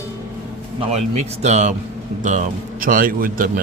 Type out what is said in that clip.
Now I'll mix the chai with the milk.